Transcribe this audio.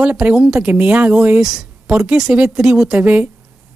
La pregunta que me hago es, ¿por qué se ve Tribu TV?